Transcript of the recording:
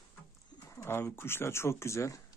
Abi kuşlar çok güzel.